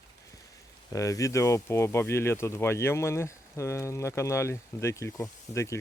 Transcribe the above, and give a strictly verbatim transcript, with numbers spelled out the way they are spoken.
Е, Відео по Баб'є Літо два є в мене е, на каналі, декілька, декілька.